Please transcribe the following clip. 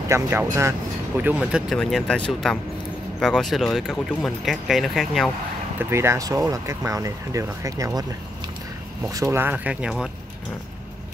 Trăm chậu ha. Cô chú mình thích thì mình nhanh tay sưu tầm. Và con sẽ lựa các cô chú mình các cây nó khác nhau, tại vì đa số là các màu này nó đều là khác nhau hết nè, một số lá là khác nhau hết. Đó.